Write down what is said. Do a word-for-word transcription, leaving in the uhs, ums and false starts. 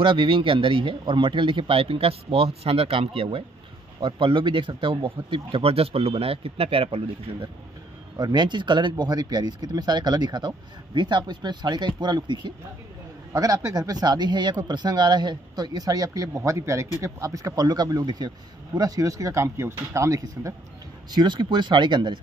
पूरा वीविंग के अंदर ही है। और मटेरियल देखिए पाइपिंग का बहुत शानदार काम किया हुआ है। और पल्लू भी देख सकते हो, बहुत ही ज़बरदस्त पल्लू बनाया है, कितना प्यारा पल्लू देखिए इसके अंदर। और मेन चीज़ कलर बहुत ही प्यारी इसकी, तो मैं सारे कलर दिखाता हूँ। विथ आप इस पर साड़ी का एक पूरा लुक देखिए। अगर आपके घर पे शादी है या कोई प्रसंग आ रहा है तो ये साड़ी आपके लिए बहुत ही प्यारी है, क्योंकि आप इसका पल्लू का भी लुक देखिए, पूरा सिरोस्की का काम किया उसके काम देखिए इसके अंदर, सिरोस्की पूरी साड़ी के अंदर।